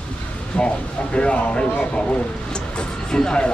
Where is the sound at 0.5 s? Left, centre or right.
Left.